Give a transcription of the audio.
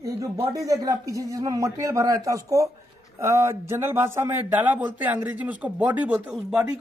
ये जो बॉडी देख रहे हैं आप पीछे जिसमें मटेरियल भरा रहता है उसको जनरल भाषा में डाला बोलते हैं, अंग्रेजी में उसको बॉडी बोलते हैं। उस बॉडी।